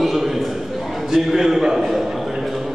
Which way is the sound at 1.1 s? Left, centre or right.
Centre.